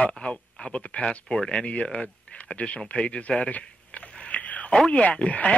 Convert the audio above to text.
How about the passport? Any additional pages added? Oh, yeah.